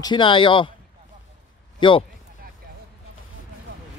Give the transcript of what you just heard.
Csinálja. Jó.